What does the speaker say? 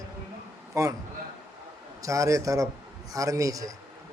પણ ચારે તરફ આર્મી છે.